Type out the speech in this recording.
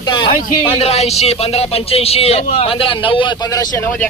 1580, 1585, 1590, 1590.